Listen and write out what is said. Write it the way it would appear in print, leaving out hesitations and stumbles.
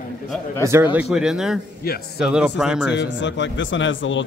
Is there a liquid in there? Yes. The little primer is in there. Look like this one has the little